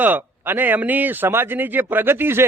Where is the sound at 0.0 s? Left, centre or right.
Right.